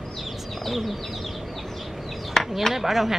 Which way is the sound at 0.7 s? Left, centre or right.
Centre.